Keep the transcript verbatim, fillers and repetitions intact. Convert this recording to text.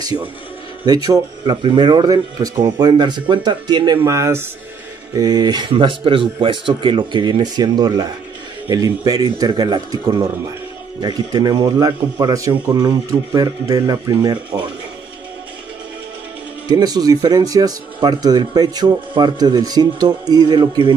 De hecho, la primera orden, pues como pueden darse cuenta, tiene más, eh, más presupuesto que lo que viene siendo la, el Imperio Intergaláctico normal. Aquí tenemos la comparación con un trooper de la primera orden. Tiene sus diferencias, parte del pecho, parte del cinto y de lo que viene